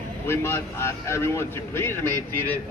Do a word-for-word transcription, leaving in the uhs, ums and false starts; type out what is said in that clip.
We must ask everyone to please remain seated.